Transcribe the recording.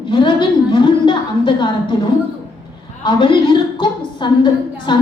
இரவின் இருண்ட அந்தகாரத்திலும் அவள் இருக்கும்.